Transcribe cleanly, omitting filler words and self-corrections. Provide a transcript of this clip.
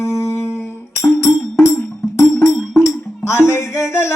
அலைகடல்.